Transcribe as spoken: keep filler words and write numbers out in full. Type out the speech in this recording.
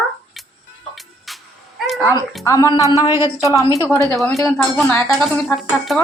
আম- আমার রান্না হয়ে গেছে, চলো আমি তো ঘরে যাবো, আমি তো এখানে থাকবো না। একা একা তুমি থাক থাকতে পারো।